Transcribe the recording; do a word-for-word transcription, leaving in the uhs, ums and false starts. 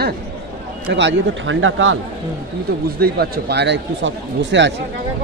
হ্যাঁ দেখো আজকে তো ঠান্ডা কাল, তুমি তো বুঝতেই পারছো পায়রা একটু সব বসে আছে।